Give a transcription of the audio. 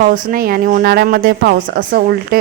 पाऊस नाही आणि उन्हाळ्यामध्ये पाऊस, असं उलटे.